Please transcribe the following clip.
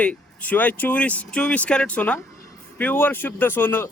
शिवाय 24 24 कॅरेट सोनं, प्युअर शुद्ध सोनं.